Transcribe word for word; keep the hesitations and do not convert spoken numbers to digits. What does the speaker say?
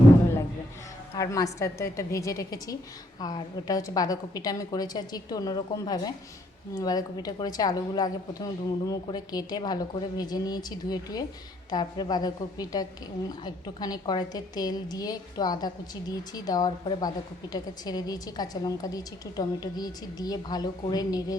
ভালো লাগবে। আর মাছটা তো এটা ভেজে রেখেছি। আর ওটা হচ্ছে বাঁধাকপিটা আমি করেছি আজকে একটু অন্যরকমভাবে। বাঁধাকপিটা করেছি, আলুগুলো আগে প্রথমে ডুমো ডুমো করে কেটে ভালো করে ভেজে নিয়েছি ধুয়ে টুয়ে। তারপরে বাঁধাকপিটাকে একটুখানি কড়াইতে তেল দিয়ে একটু আদা কুচি দিয়েছি, দেওয়ার পরে বাঁধাকপিটাকে ছেড়ে দিয়েছি, কাঁচা লঙ্কা দিয়েছি, একটু টমেটো দিয়েছি, দিয়ে ভালো করে নেড়ে।